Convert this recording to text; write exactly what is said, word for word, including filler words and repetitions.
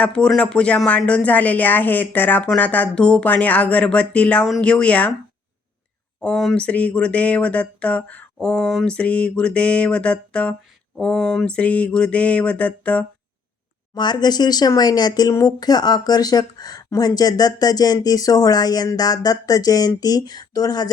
पूर्ण पूजा मांडून झालेली आहे, तर आपण आता धूप आणि अगरबत्ती लावून घेऊया. ओम श्री गुरुदेव दत्त, ओम श्री गुरुदेव दत्त, ओम श्री गुरुदेव दत्त. मार्गशीर्ष महिन्यातील मुख्य आकर्षक म्हणजे दत्त जयंती सोहळा. यंदा दत्त जयंती दोन हजार.